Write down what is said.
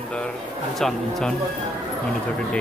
Incheon menuju.